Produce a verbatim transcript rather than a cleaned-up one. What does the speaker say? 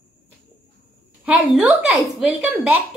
Hello guys, welcome back.